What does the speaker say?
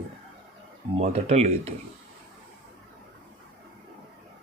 మొదట లేతురు.